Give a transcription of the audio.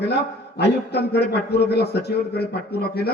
केला, आयुक्तांकडे पाठपुरावा केला, सचिवांकडे पाठपुरावा केला.